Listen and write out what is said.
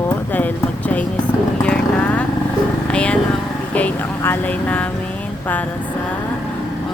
Dahil mag-Chinese New Year na. Ayan ang bigay ang alay namin para sa